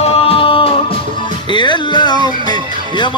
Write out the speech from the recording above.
يلا أمي يا.